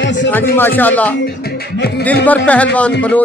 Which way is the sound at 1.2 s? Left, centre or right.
Left.